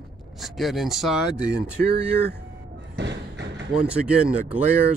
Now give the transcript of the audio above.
Let's get inside the interior. Once again, the glare.